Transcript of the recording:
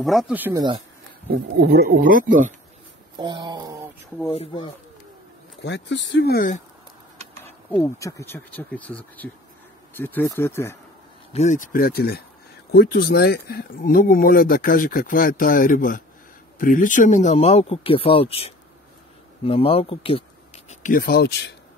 Обратно ще мина. Обратно. О, че хубава риба. Каква е тази риба, бе? О, чакай, чакай, чакай, се закачих. Ето, ето, ето е. Гледайте, приятели. Който знае, много моля да каже каква е тая риба. Прилича ми на малко кефалче. На малко кефалче.